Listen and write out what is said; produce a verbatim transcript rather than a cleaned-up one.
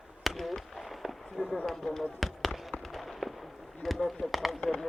Przybywam pomoc jednostek pancernych.